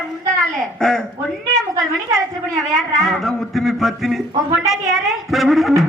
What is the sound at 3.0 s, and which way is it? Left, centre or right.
Speech, centre.